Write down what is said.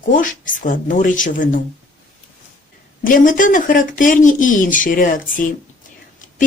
Також складну речовину. Для метана характерні і інші реакції.